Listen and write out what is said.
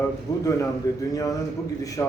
Bu dönemde dünyanın bu gidişatı.